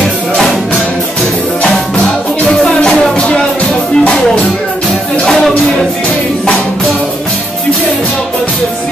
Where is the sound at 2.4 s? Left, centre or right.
Centre.